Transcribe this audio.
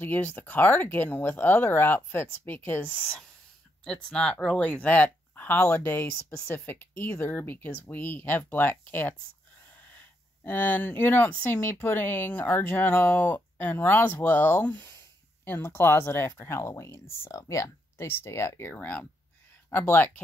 Use the cardigan with other outfits because it's not really that holiday specific either, because we have black cats. And you don't see me putting Argento and Roswell in the closet after Halloween. So, yeah, they stay out year round. Our black